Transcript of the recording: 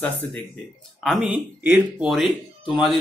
আস্তে দেখবে। আমি এর পরে তোমাদের।